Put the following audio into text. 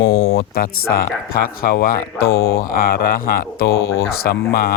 โมตัสสะภะคะวะโต อะระหะโต สัมมา